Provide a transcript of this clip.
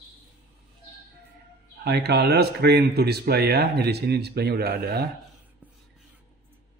High color screen to display ya. Jadi sini displaynya udah ada.